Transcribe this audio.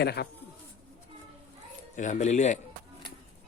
นะครับ เดี๋ยวทำไปเรื่อยๆ